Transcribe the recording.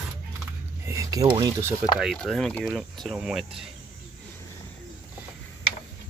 Qué bonito ese pescadito. Déjenme que yo se lo muestre.